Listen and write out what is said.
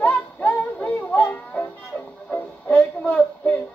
That Jersey walk. Take 'em up, kid.